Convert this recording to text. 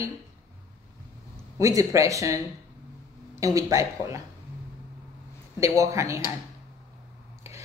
With depression and with bipolar. They work hand in hand.